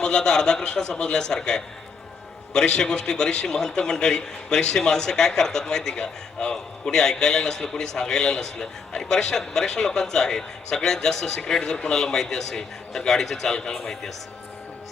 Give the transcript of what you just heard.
समजला तर अर्धा कृष्ण समजल्यासारखं आहे. बरीचशा गोष्टी, बरीचशी महंत मंडळी, बरीचशी माणसं काय करतात माहिती का? कोणी ऐकायला नसलं, कोणी सांगायला नसलं, आणि बऱ्याचशा बऱ्याचशा लोकांचं आहे. सगळ्यात जास्त सिक्रेट जर कोणाला माहिती असेल तर गाडीच्या चालकाला माहिती असतं.